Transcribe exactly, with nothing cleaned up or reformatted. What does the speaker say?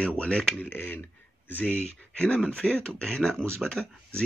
ولكن الآن. They هنا منفية تبقى هنا مثبتة. They.